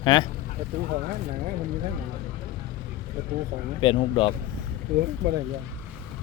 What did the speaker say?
ฮะ ประตูของงานหนังมันอยู่ทางไหน ประตูของ เปลี่ยนหกดอก โอ้ยบ่ได้เรื่อง